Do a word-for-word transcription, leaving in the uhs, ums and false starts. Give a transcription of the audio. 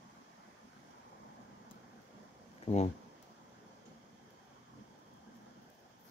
Come on.